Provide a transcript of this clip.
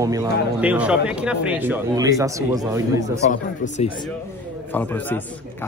Homem lá, homem lá. Tem um shopping aqui na frente, ó. Inglês das ruas lá, o inglês das ruas. Fala pra vocês. Fala pra vocês.